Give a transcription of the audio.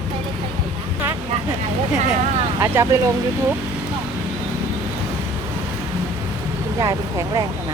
อาจจะไปลง YouTube คุณยายเป็นแข็งแรงขนาด